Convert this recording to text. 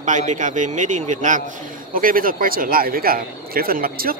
By BKAV Made in Việt Nam. Ok, bây giờ quay trở lại với cả cái phần mặt trước.